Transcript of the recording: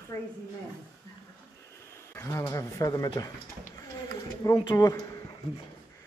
Crazy man. We gaan nog even verder met de rondtour.